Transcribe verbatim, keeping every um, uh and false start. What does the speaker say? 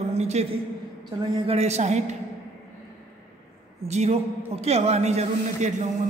નીચેથી. ચલો, અહીંયા આગળ એ સાહીઠ જીરો. ઓકે, હવે આની જરૂર નથી એટલે હું.